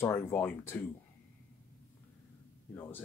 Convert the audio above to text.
Starting Volume 2. You know, it's